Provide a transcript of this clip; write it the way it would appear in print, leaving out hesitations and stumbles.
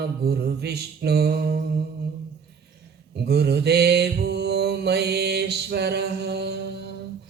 Guru Vishnu ಗುರುದೇವೋ ಮಹೇಶ್ವರಃ.